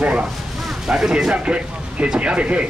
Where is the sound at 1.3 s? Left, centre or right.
Right.